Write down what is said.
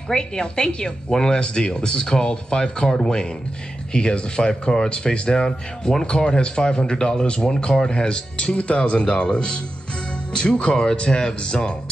Great deal. Thank you. One last deal. This is called Five Card Wayne. He has the five cards face down. One card has $500. One card has $2,000. Two cards have zonks.